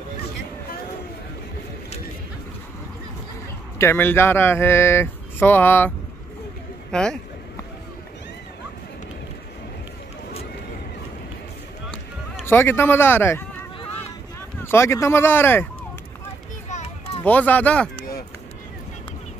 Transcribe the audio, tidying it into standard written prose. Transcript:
Camel जा रहा है। सोहा है, सोहा कितना मज़ा आ रहा है, सोहा कितना मज़ा आ रहा है, बहुत ज़्यादा।